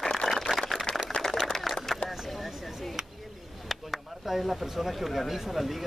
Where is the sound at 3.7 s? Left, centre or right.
Centre.